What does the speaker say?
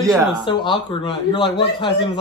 Yeah. Was so awkward when you're like, what class? And